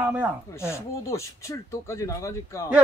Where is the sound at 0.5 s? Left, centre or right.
Centre.